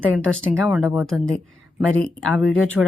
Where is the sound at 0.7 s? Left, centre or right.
Centre.